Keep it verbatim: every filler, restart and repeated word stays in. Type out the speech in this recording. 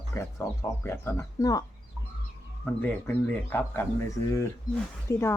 แปดสองสองแปดตอนนั้น เนาะ มันเลขเป็นเลขกลับกันเลยซื้อ พี่น้อง